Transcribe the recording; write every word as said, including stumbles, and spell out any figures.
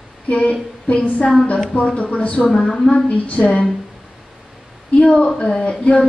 Che pensando al rapporto con la sua mamma dice: io eh, le ho